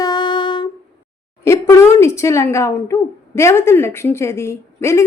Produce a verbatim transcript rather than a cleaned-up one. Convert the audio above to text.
ఎప్పుడూ నిశ్చలంగా ఉంటూ దేవతలను రక్షించేది, వెలుగు.